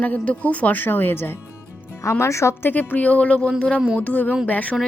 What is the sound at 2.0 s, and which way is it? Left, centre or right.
Speech, left.